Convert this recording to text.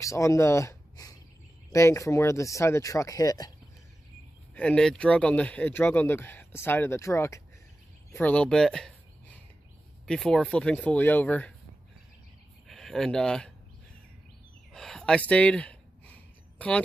On the bank from where the side of the truck hit, and it drug on the side of the truck for a little bit before flipping fully over. And I stayed conscious.